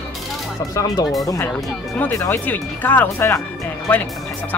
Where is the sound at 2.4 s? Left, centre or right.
Left.